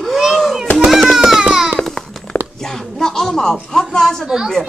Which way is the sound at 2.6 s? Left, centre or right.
Centre.